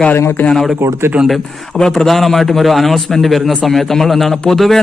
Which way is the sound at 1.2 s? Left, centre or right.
Right.